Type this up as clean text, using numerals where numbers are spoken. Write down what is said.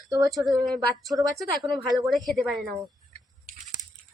তো ছোটো বাচ্চা তো এখনও ভালো করে খেতে পারে না ও।